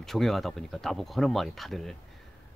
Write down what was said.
종용하다 보니까 나보고 하는 말이 다들.